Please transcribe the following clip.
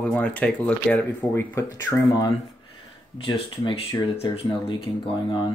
We want to take a look at it before we put the trim on, just to make sure that there's no leaking going on.